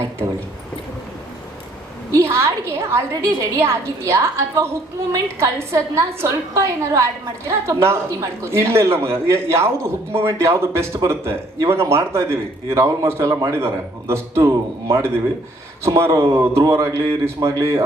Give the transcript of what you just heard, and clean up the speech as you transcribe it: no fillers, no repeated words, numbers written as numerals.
ಆಯ್ತು, ತಗೊಳ್ಳಿ. ಈ ಹಾಡಿಗೆ ಆಲ್ರೆಡಿ ರೆಡಿ ಆಗಿದ್ಯಾ ಅಥವಾ ಹುಕ್ ಮೂಮೆಂಟ್ ಕಳ್ಸೋದ್ನ ಸ್ವಲ್ಪ ಏನಾದ್ರು ಆಡ್ ಮಾಡ್ತೀರಾ ಅಥವಾ ಪೂರ್ತಿ ಮಾಡ್ಕೋತೀರಾ? ಇಲ್ಲ ಇಲ್ಲ ಮಗ, ಯಾವುದು ಹುಕ್ ಮೂಮೆಂಟ್ ಯಾವ್ದು ಬೆಸ್ಟ್ ಬರುತ್ತೆ ಇವಾಗ ಮಾಡ್ತಾ ಇದೀವಿ. ಈ ರಾಹುಲ್ ಮಾಸ್ಟರ್ ಎಲ್ಲ ಮಾಡಿದ್ದಾರೆ, ಒಂದಷ್ಟು ಮಾಡಿದೀವಿ ಸುಮಾರು. ಧ್ರುವರಾಗ್ಲಿ, ರಿಷ್ಮಾಗ್ಲಿ.